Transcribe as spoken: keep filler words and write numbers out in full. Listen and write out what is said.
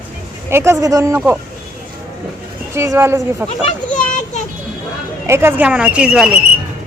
एकच घे, दोन नको. चीजवालेच घे फक्त. एकच घ्या म्हणा चीजवाले.